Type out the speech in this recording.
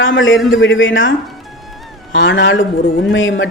இருந்து விடுவேனா? ஆனாலும் ஒரு உண்மையை மட்டும்.